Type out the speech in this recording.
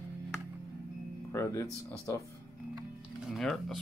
Credits and stuff in here as